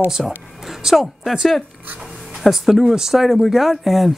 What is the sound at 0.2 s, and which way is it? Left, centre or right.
Speech, centre.